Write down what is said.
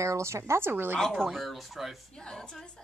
Marital strife. That's a really good point. Our marital strife. Yeah, that's what I said.